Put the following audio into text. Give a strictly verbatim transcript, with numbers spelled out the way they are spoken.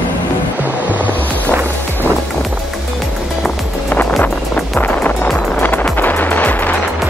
(no speech)